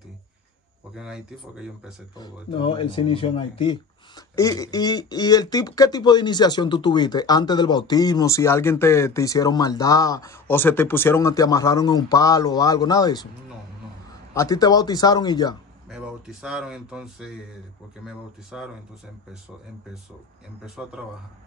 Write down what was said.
Porque en Haití fue que yo empecé todo. No, él se inició en Haití. ¿Y el tipo, qué tipo de iniciación tú tuviste antes del bautismo? Si alguien te hicieron maldad o se te pusieron, te amarraron en un palo o algo, nada de eso. No, no. A ti te bautizaron y ya. Me bautizaron entonces, porque me bautizaron, entonces empezó a trabajar.